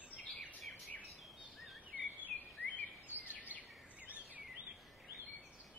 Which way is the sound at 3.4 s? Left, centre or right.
Right.